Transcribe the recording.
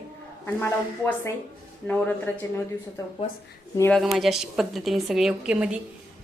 आणि मला उपवास आहे, नवरात्राचे 9 दिवसाचा उपवास. आणि बघा, माझ्या अशी पद्धतीने सगळे ओकेमध्ये.